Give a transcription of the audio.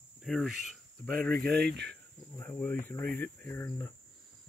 Here's the battery gauge. I don't know how well you can read it here in the